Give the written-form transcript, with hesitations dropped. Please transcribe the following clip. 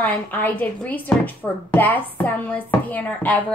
I did research for best sunless tanner ever.